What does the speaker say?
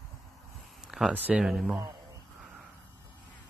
Can't see him anymore.